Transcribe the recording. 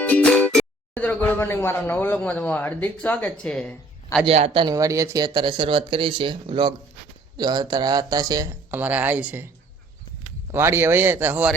મિત્રો, good morning. મારા નવા વ્લોગમાં તમારું હાર્દિક સ્વાગત છે. આજે આતાની વાડીએથી અત્યારે શરૂઆત કરી છે વ્લોગ. જો અત્યારે આતા છે, અમારા આઈ છે. વાડીએ વહીએ તો સવારે.